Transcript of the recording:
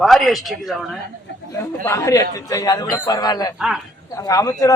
பாரி அடிச்சுக்குது அவனை. பாரி அடிச்சு, அது கூட பரவாயில்ல. அங்க அமைச்சரா.